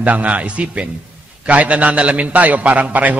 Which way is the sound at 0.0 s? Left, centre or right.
Right.